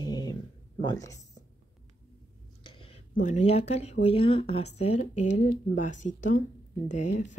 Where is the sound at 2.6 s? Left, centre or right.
Left.